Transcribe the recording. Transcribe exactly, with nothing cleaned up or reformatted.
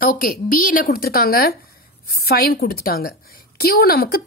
Okay, B என்ன கொடுத்துருக்காங்க? Five கொடுத்துட்டாங்க. கியூ நமக்கு.